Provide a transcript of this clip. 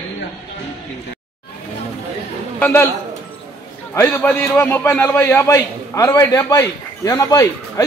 వందలు 5 10 20 30 40 50 60 70 80.